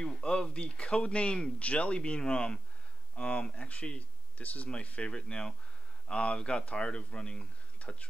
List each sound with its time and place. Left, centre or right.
0.0 s speech: left